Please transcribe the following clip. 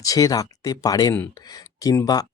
রাখতে পারেন কিংবা।